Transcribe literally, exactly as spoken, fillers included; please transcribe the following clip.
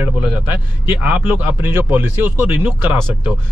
बोला जाता है कि आप लोग अपनी जो पॉलिसी है उसको रिन्यू करा सकते हो।